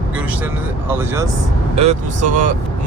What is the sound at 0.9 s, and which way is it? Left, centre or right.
Speech, centre.